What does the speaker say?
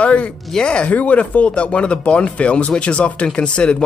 So, yeah, who would have thought that one of the Bond films, which is often considered